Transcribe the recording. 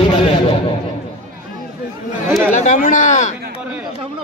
Damuna.